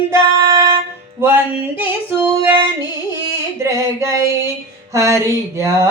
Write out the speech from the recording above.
ವಂದಿಸುವೆ ನಿದ್ರೆಗೈ ಹರಿದ್ಯಾ.